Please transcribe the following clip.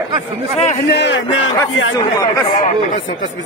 هنا قسم قسم.